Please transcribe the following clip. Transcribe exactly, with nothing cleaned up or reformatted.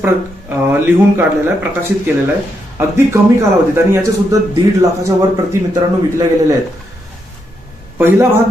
लिहून काढलेला आहे, प्रकाशित केलेला आहे अगदी कमी कालावधीत आणि याच्या सुद्धा दीड लाखाच्या वर प्रती मित्रांनो विकल्या गेलेल्या आहेत. पहिला भाग.